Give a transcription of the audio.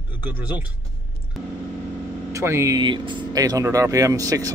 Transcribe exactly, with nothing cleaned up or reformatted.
A good result. twenty-eight hundred R P M, six.